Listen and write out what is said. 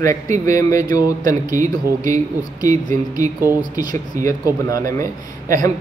Constructive way में जो तनकीद होगी, उसकी ज़िंदगी को, उसकी शख्सियत को बनाने में अहम।